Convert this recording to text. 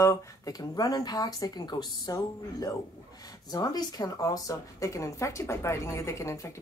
They can run in packs, they can go so low. Zombies can also, they can infect you by biting you, they can infect you.